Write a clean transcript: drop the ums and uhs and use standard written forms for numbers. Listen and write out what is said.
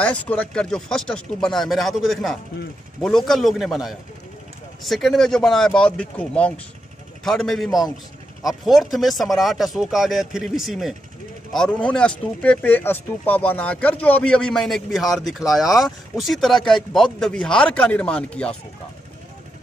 को रखकर जो फर्स्ट स्तूप बनाया, मेरे हाथों को देखना, वो लोकल लोग ने बनाया। सेकंड में जो बनाया बौद्ध भिक्षु मॉन्क्स, थर्ड में भी मॉन्क्स, और फोर्थ में सम्राट अशोक आ गए 3 BC में, और उन्होंने स्तूपे पे स्तूपा बनाकर जो अभी अभी मैंने एक विहार दिखलाया, उसी तरह का एक बौद्ध विहार का निर्माण किया अशोका।